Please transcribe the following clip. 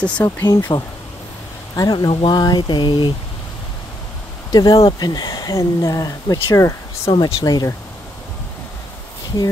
This is so painful. I don't know why they develop and mature so much later. Here.